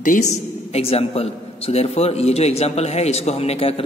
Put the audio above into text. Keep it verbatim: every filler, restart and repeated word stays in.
This example. So therefore ये जो example है इसको हमने क्या कर